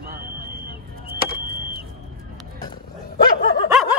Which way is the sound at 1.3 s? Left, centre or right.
Right.